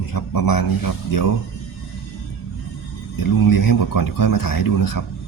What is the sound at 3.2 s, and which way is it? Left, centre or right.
A man's voice, left.